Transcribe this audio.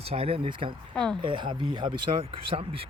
Thailand næste gang, เออ har vi så sammen, vi